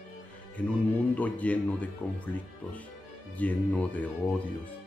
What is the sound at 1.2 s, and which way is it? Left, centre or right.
Speech, centre.